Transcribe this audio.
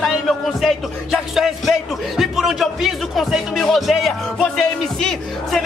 Aí meu conceito, já que isso é respeito. E por onde eu piso, o conceito me rodeia. Você é MC, você.